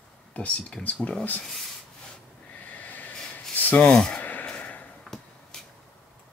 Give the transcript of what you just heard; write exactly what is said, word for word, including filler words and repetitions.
Das sieht ganz gut aus. So.